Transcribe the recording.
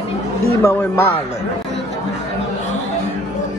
Nemo and Marlin.